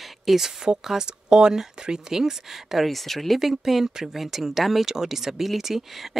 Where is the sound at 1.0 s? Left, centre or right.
Right.